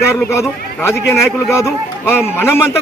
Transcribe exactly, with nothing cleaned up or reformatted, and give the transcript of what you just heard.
అధికారులు కాదు, రాజకీయ నాయకులు కాదు, ఆ, మనమంతా.